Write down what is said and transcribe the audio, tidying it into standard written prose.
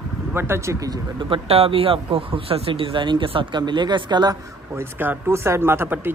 दुपट्टा check कीजिएगा, दुपट्टा भी आपको खूबसूरत से डिज़ाइनिंग के साथ का मिलेगा इसका वाला। और इसका टू साइड माथा पट्टी।